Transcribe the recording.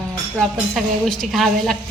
Proper सगळ्या गोष्टी खाव्या लागतील.